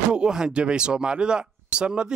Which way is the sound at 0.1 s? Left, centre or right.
Centre.